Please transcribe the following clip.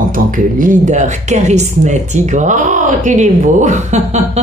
En tant que leader charismatique, oh, qu'il est beau.